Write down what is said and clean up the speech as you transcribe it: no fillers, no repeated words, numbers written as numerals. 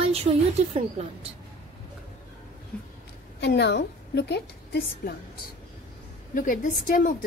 I'll show you a different plant. And now look at this plant. Look at the stem of the